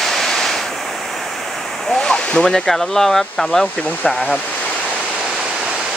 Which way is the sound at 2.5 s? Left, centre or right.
Centre.